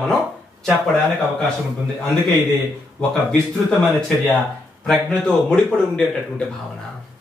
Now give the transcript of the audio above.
మనం చెప్పడానికి అవకాశం ఉంటుంది. అందుకే ఇది ఒక విస్తృతమైన చర్య, ప్రజ్ఞతో ముడిపడి ఉండేటటువంటి భావన.